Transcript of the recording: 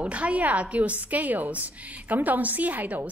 梯啊，叫 scales。咁當 C 喺度。